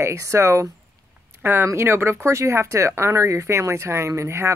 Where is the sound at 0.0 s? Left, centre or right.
Right.